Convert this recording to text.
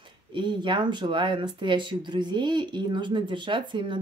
И я вам желаю настоящих друзей, и нужно держаться именно.